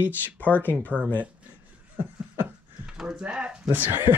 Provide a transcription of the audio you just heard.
Beach parking permit. Where's that? That's where.